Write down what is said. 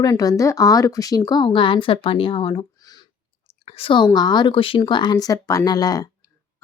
Student வந்து 6 கொஷினுக்கும் அவங்க answer பண்ணி ஆகணும். ஸோ அவங்க 6 கொஷினுக்கும் ஆன்சர் பண்ணலை.